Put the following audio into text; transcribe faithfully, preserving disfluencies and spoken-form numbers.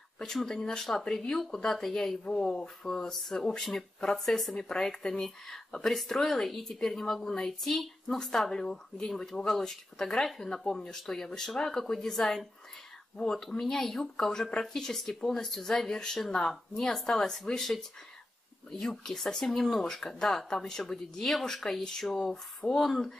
Почему-то не нашла превью, куда-то я его в, с общими процессами, проектами пристроила и теперь не могу найти. Но вставлю где-нибудь в уголочке фотографию, напомню, что я вышиваю, какой дизайн. Вот, у меня юбка уже практически полностью завершена. Мне осталось вышить юбки совсем немножко. Да, там еще будет девушка, еще фон.